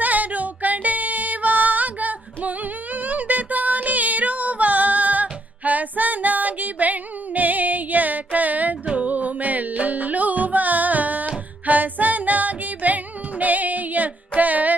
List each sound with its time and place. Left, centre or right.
0.0 s music: right